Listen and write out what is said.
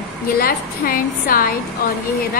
ये left hand side और ये है।